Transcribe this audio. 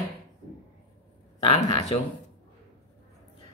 8 hạ xuống.